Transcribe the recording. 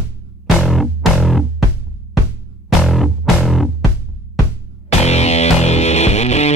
(no speech)